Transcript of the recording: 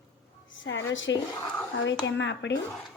સારો છે. હવે તેમાં આપણે